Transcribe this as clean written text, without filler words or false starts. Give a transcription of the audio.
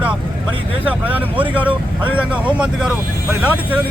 మరి ఈ దేశ ప్రధాని మోడీ గారు, అదేవిధంగా హోంమంత్రి గారు మరి ఇలాంటి చర్యలు.